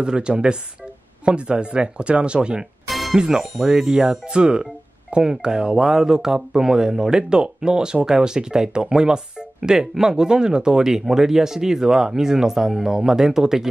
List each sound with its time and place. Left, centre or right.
0.0 s speech: right
2.9 s music: centre
3.2 s speech: centre